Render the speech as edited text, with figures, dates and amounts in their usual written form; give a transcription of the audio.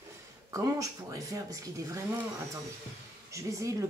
Comment je pourrais faire? Parce qu'il est vraiment... Attendez, je vais essayer de le